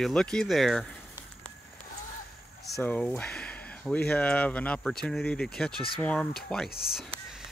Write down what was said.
Looky there. So we have an opportunity to catch a swarm twice.